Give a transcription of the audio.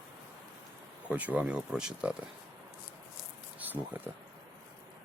Хочу вам його прочитати. Слухайте.